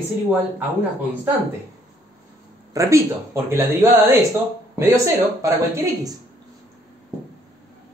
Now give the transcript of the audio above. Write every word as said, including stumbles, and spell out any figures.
Ser igual a una constante. Repito, porque la derivada de esto me dio cero para cualquier x.